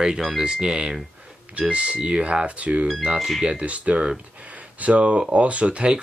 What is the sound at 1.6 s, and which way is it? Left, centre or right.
Speech, right.